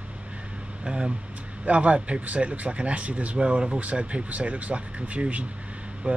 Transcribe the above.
I've had people say it looks like an acid as well, and I've also had people say it looks like a confusion. But